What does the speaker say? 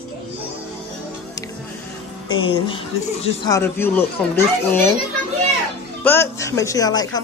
And this is just how the view look from this end. But make sure y'all like, comment.